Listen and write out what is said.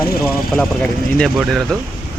ಕೊಲ್ಹಾಪುರ ಗಾಡಿ ಹಿಂದೆ ಬೋರ್ಡ್ ಇರೋದು.